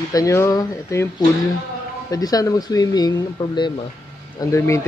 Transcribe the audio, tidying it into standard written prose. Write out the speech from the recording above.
Kita nyo, ito yung pool. Pwede sana mag-swimming, ang problema, under maintenance.